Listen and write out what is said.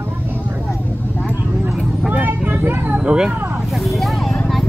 Okay.